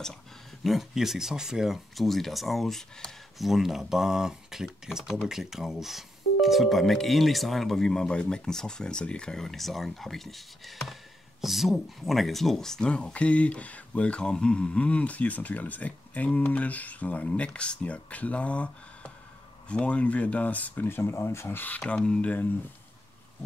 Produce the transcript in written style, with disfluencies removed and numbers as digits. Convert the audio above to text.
Besser. Ne? Hier ist die Software, so sieht das aus. Wunderbar. Klickt jetzt Doppelklick drauf. Das wird bei Mac ähnlich sein, aber wie man bei Mac eine Software installiert, kann ich euch nicht sagen, habe ich nicht. So, und dann geht's los. Ne? Okay, welcome. Hier ist natürlich alles Englisch. Sagen next, ja klar. Wollen wir das? Bin ich damit einverstanden?